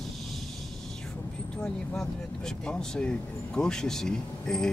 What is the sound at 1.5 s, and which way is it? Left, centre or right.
Speech, centre.